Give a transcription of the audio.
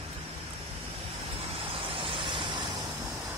(no speech)